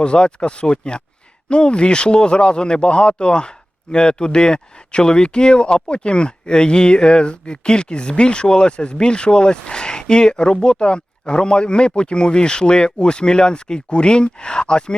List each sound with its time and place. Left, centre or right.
0.0 s speech: left